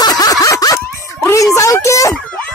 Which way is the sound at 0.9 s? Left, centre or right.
Left.